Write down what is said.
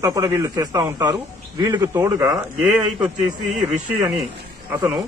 కూడా వీళ్ళు చేస్తా ఉంటారు. వీళ్ళకి తోడుగా A8 వచ్చేసి రిషి అని అతను.